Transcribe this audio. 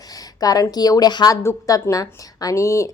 कारण की एवढे हात दुखतात ना आणि.